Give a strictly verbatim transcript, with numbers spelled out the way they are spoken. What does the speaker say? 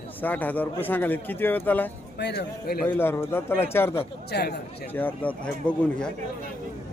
साठ हजार रुपये सांगायले. किती वेळ त्याला? पहिला रो. दाताला चार दात. चार दात आहे, बघून घ्या.